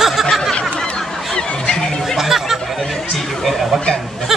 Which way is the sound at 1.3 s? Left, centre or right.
Left.